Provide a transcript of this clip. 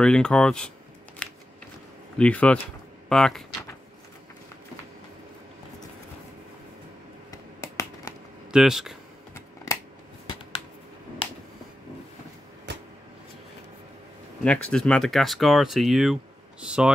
Trading cards, leaflet, back, disc. Next is Madagascar, it's a U, side.